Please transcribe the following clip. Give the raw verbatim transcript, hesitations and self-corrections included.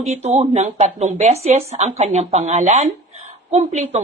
Dito ng tatlong beses ang kanyang pangalan, kumpletong.